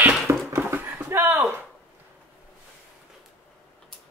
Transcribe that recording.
No!